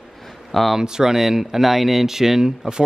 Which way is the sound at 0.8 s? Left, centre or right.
Centre.